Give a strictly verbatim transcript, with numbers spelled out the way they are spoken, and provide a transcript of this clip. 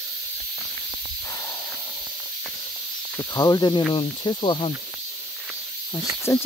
가을 되면은 최소한 한, 한 십 센티미터.